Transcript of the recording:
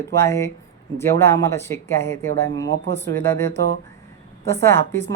आहे. जेवढं आम्हाला शक्य आहे तेवढं आम्ही मोफत सुविधा देतो. तसं ऑफिस.